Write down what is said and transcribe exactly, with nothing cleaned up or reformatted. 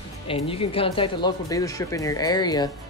And you can contact a local dealership in your area.